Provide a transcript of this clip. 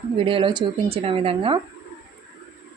వీడియోలో చూపించిన విధంగా.